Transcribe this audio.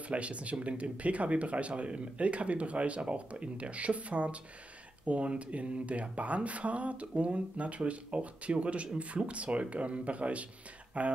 Vielleicht jetzt nicht unbedingt im Pkw-Bereich, aber im Lkw-Bereich, aber auch in der Schifffahrt und in der Bahnfahrt und natürlich auch theoretisch im Flugzeugbereich.